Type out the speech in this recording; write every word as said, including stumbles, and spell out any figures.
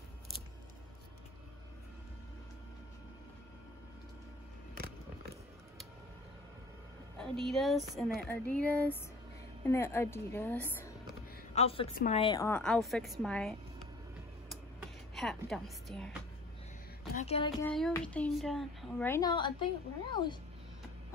Adidas and then Adidas and then Adidas. I'll fix my uh, I'll fix my hat downstairs. I gotta get everything done. Right now, I think right now is.